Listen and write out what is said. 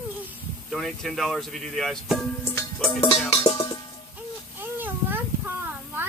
Donate $10 if you do the ice bucket challenge. In your one palm.